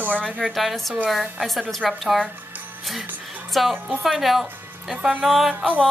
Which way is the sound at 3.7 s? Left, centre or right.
Right.